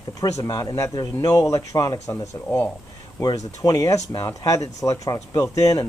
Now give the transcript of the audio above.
The Prism mount in that there's no electronics on this at all, whereas the 20S mount had its electronics built in and